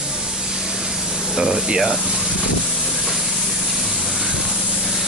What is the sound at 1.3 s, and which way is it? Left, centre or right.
Speech, right.